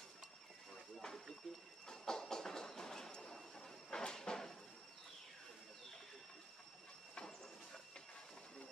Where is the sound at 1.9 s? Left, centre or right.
Centre.